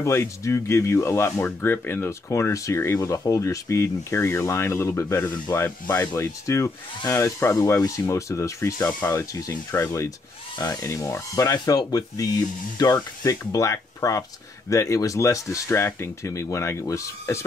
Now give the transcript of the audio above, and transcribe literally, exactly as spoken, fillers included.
Blades do give you a lot more grip in those corners, so you're able to hold your speed and carry your line a little bit better than biblades do. Uh, that's probably why we see most of those freestyle pilots using triblades uh, anymore. But I felt with the dark, thick black props that it was less distracting to me when I was, especially